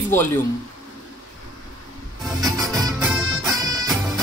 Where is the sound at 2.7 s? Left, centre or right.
Centre.